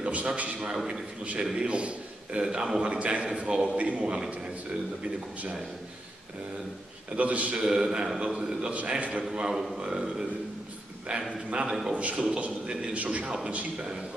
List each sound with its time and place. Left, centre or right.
0.0 s a sound: right
0.4 s a man's voice: right
1.4 s a man's voice: centre
7.2 s a man's voice: right
7.5 s a man's voice: centre
11.6 s a man's voice: centre
11.9 s a man's voice: right